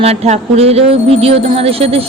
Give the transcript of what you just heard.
আমার ঠাকুরেরও ভিডিও তোমাদের সাথে।